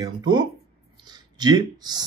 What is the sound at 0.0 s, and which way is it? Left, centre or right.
Speech, centre.